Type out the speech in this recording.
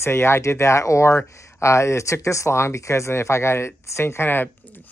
Say, yeah, I did that, or it took this long because if I got it same kind of